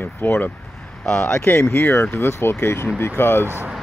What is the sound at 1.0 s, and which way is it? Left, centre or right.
Speech, centre.